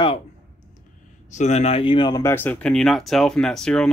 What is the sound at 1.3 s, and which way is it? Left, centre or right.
Speech, left.